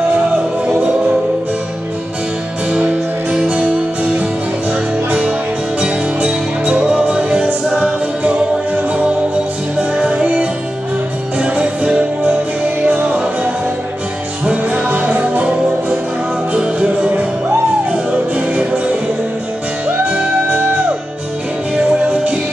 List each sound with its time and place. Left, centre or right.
2.9 s music: centre
5.8 s music: centre
7.7 s choir: centre
9.8 s music: centre
16.5 s music: centre
20.1 s music: right
22.0 s music: right